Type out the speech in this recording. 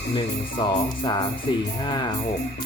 1 2 3 4 5 6